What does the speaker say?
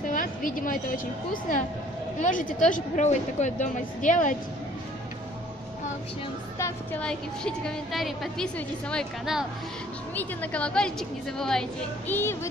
Салат, видимо, это очень вкусно. Можете тоже попробовать такое дома сделать. В общем, ставьте лайки, пишите комментарии, подписывайтесь на мой канал, жмите на колокольчик, не забывайте. И вы